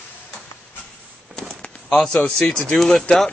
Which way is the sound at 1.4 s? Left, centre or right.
Centre.